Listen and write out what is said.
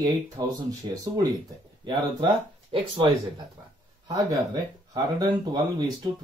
8,000 shares ಉಳಿಯುತ್ತೆ. ಯಾರ ಹತ್ರ? XYZ ಹತ್ರ. ಹಾಗಾದ್ರೆ 112 is to.